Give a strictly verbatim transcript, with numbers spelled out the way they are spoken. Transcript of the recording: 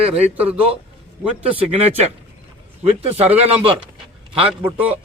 ರೈತರದ್ದು with signature, with survey number ಹಾಕ್ಬಿಟ್ಟು.